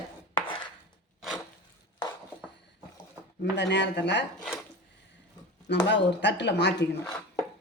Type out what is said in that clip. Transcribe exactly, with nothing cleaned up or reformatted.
இந்த நேரத்தில் நம்ம ஒரு தட்டில் மாற்றிக்கணும்.